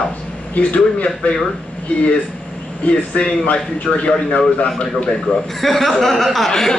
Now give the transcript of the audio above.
He's doing me a favor. He is seeing my future. He already knows that I'm going to go bankrupt. So.